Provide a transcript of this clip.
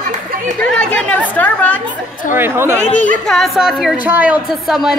You're not getting no Starbucks. All right, hold on. Maybe you pass off your child to someone.